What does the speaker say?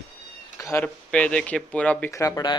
घर पे देखिए पूरा बिखरा पड़ा है।